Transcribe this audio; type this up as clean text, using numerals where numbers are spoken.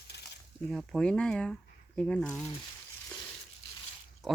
이거 보이나요? 이거는.